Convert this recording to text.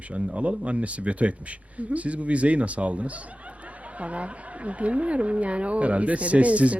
Anne alalım, annesi veto etmiş. Siz bu vizeyi nasıl aldınız? Valla bilmiyorum yani o Herhalde istedi, ben sessiz.